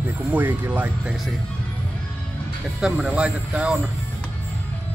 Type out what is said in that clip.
Niin kuin muihinkin laitteisiin. Että tämmönen laite tää on.